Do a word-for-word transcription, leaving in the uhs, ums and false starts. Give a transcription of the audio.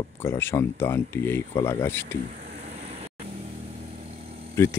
করা সন্তানটি, এই কলা গাছটি। পৃথিবী।